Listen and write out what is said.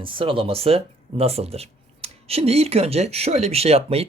Sıralaması nasıldır? Şimdi ilk önce şöyle bir şey yapmayı